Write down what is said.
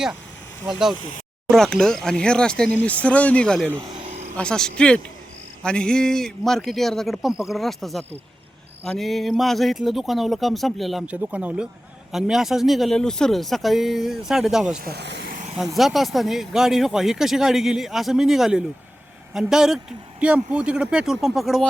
या, तुम्हाला धावतो. राखलं आणि ह्या रस्त्याने मी सरळ निघालेलो असा स्ट्रेट आणि ही मार्केट यार्डाकडे पंपाकडे रस्ता जातो. आणि माझं इथलं दुकानावलं काम संपलेलं आमच्या दुकानावलं आणि मी असाच निघालेलो सरळ सकाळी 10:30 वाजता. आणि जात असताना गाडी हो का ही कशी गाडी गेली असं मी निघालेलो आणि डायरेक्ट टेम्पो तिकडं पेट्रोल पंपाकडे.